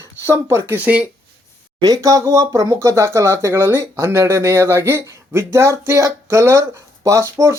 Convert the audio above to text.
ಸಂಪರ್ಕಿಸಿ. ಬೇಕಾಗುವ ಪ್ರಮುಖ ದಾಖಲಾತಿಗಳಲ್ಲಿ 12ನೆಯದಾಗಿ ವಿದ್ಯಾರ್ಥಿಯ ಕಲರ್ ಪಾಸ್ಪೋರ್ಟ್.